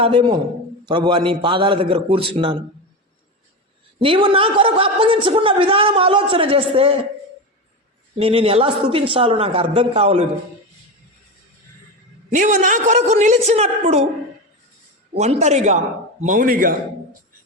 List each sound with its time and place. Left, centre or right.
0.0 s a man's voice: right
4.0 s a man's voice: right
8.2 s a man's voice: right
12.3 s a man's voice: right
15.2 s a man's voice: right